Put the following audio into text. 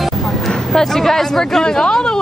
But you guys, we're going all the